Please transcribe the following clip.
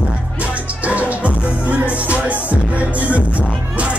Right, they gon' rock them 3 days straight. They can't even talk right.